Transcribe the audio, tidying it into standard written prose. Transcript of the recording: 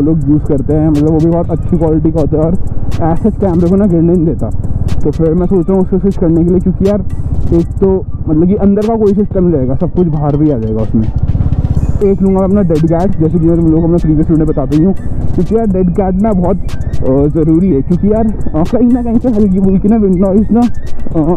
लोग यूज़ करते हैं, मतलब वो भी बहुत अच्छी क्वालिटी का होता है और ऐसे कैमरे को ना गिरने नहीं देता। तो फिर मैं सोच रहा हूँ उसको स्विच करने के लिए, क्योंकि यार एक तो मतलब कि अंदर का कोई सिस्टम नहीं रहेगा, सब कुछ बाहर भी आ जाएगा उसमें। एक लूँगा अपना डेड कैट, जैसे कि मैं तुम लोगों को अपना प्रीवियस वीडियो में बताता ही हूँ, क्योंकि यार डेड कैट ना बहुत ज़रूरी है, क्योंकि यार कहीं ना कहीं से हल्की फुल्की ना विंड नॉइज़ ना।